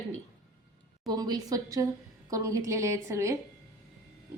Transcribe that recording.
बोंबील स्वच्छ करून घेतलेले आहेत सगळे.